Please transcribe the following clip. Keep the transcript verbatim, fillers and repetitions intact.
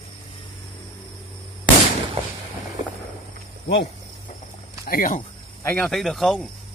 Wow. Anh em, anh em thấy được không?